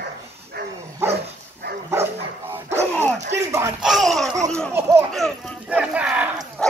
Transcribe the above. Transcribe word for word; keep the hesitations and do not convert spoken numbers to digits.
Come on, get him, Ron. Oh, yeah.